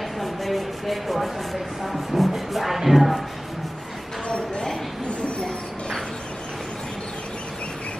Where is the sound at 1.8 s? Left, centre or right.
Centre.